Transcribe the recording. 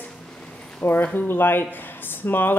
or who like smaller.